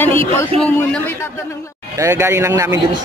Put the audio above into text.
I-pause mo muna, may tatanong lang. Kaya galing lang namin dun.